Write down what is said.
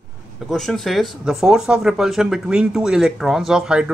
The question says the force of repulsion between two electrons of